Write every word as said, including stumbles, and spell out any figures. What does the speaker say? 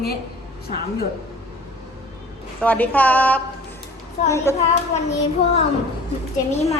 นี้สามหยด สวัสดีครับ สวัสดีครับ วันนี้พวกเราเจมี่มา